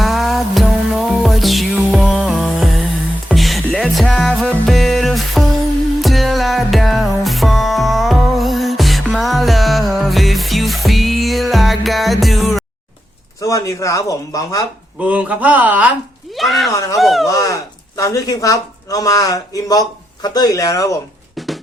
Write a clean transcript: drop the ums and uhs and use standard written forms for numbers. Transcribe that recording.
I don't know what you want. Let's have a bit of fun till I downfall. My love, if you feel like I do. สวัสดีครับผมบังครับ บูมครับพ่อ ก็แน่นอนนะครับผมว่าตามชื่อคลิปครับ เรามา inbox คัตเตอร์อีกแล้วนะครับผม